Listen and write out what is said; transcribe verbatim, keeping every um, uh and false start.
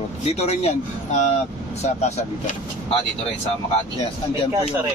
Dito rin yan, ah, sa kasa dito. Ah, dito rin sa Makati. Yes, andyan po yung